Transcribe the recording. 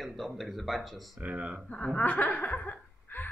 Dobdak the bunches. Yeah.